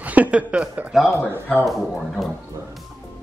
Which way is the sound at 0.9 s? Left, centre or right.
Centre.